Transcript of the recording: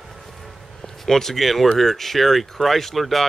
Once again, we're here at Sherry Chrysler Dodge.